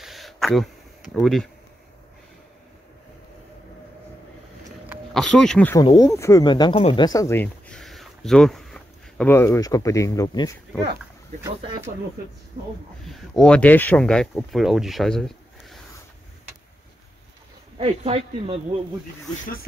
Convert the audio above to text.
So, Audi. Ach so, ich muss von oben filmen, dann kann man besser sehen. So, aber ich glaube bei denen glaub nicht. Ja, der kostet einfach nur 40.000. Oh, der ist schon geil, obwohl Audi scheiße ist. Ey, zeig dir mal, wo die diese Schlüssel.